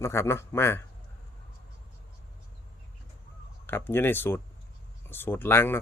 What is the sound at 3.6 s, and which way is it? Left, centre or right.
Speech, centre.